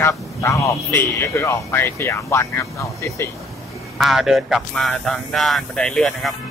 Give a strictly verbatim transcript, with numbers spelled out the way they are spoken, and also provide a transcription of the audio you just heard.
ครับทางออกสี่ก็คือออกไปสยามวันนะครับทางออกที่สี่ เดินกลับมาทางด้านบันไดเลื่อนนะครับ